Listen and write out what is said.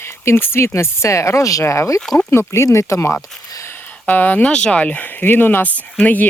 Pink Sweetness – це рожевий крупноплідний томат. На жаль, він у нас не є.